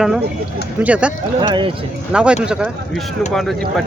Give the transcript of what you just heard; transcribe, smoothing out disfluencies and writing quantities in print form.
मित्रांनो, तुमचे आहेत का? नाव काय तुमचं का? विष्णू पांडवजी.